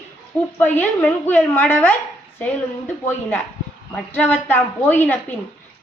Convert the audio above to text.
பூப்பையில் மென்குயல் மடவர் செயலுந்து போயினார். மற்றவர் தாம் போயின பின்.